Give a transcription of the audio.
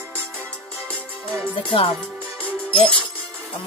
זה קרב.